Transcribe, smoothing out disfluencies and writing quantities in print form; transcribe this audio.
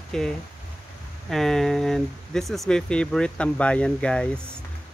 And this is my favorite tambayan, guys.